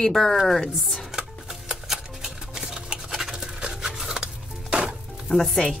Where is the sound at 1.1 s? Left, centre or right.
Centre.